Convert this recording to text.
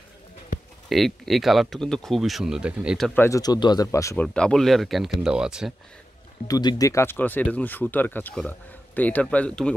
এই কালারটা কিন্তু খুবই সুন্দর। দেখেন এটার প্রাইসও 14,500 পড়বে। ডাবল লেয়ারের can can দেওয়া আছে, দুদিক দিয়ে কাজ করা আছে, এটা কিন্তু সুতার কাজ করা। তো এটার প্রাইস তুমি